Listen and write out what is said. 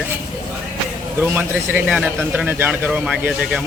ગૃહમંત્રીશ્રીને અને તંત્રને જાણ કરવા માગીએ છીએ કે.